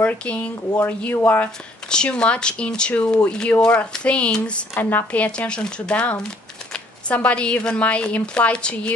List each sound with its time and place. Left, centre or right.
0.0 s speech: centre
1.9 s speech: centre
4.7 s speech: left